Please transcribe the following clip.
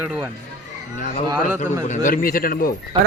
ચડવાની. હાલો તમે. ગરમી છે ને બહુ.